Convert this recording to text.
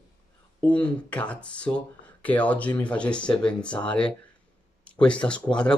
Un cazzo che oggi mi facesse pensare questa squadra.